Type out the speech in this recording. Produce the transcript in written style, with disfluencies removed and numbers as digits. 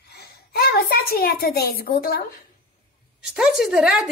Evo, sad ću ja to da izgooglam. Šta ćeš da radiš?